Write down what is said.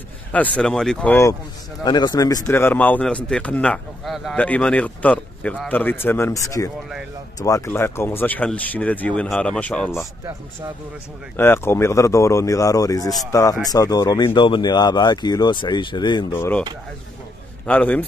السلام عليكم. Wɛalaykum ssalam. Nniɣ-as mayemmi s-ttiriɣ ɣer Maɛuḍ, nniɣ-as netta iqenneɛ. Daiman iɣeṭṭer, iɣeṭṭer di ttaman meskin. Tbarek Allah, iqum, xzar cḥal n lcin i da d-yiwi nhar-a, ma ca Allah. 6, 5 duru. Iqum iɣder duru-nni ḍaruri, zi 6 ɣer 5 duru, min dawem nniɣ 4 kilu s 20 duru. Nhar-a.